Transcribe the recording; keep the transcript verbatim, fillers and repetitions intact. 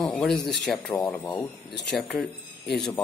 What is this chapter all about? This chapter is about